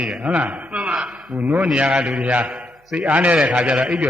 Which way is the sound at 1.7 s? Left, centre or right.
Right.